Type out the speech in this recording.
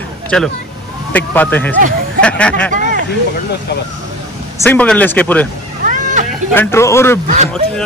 चलो टिक पाते हैं इसमें। सिंग पकड़ लो उसका बस। सिंग पकड़ ले इसके पूरे कंट्रोल। और।